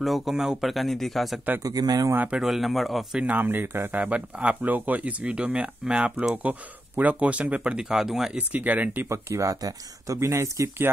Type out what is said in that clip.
लोगों को मैं ऊपर का नहीं दिखा सकता क्योंकि मैंने वहाँ पे रोल नंबर और फिर नाम लिख रखा है, बट आप लोगों को इस वीडियो में मैं आप लोगों को पूरा क्वेश्चन पेपर दिखा दूंगा, इसकी गारंटी पक्की बात है। तो बिना स्किप किए।